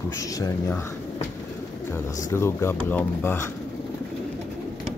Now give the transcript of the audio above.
Puszczenia. Teraz druga blomba.